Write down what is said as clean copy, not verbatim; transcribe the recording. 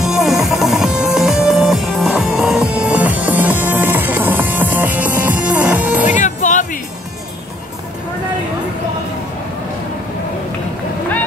Look at Bobby.